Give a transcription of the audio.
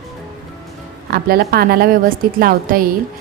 आपल्याला पानाला व्यवस्थित लावता येईल.